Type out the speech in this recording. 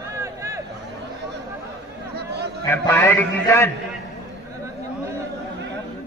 Umpire decision.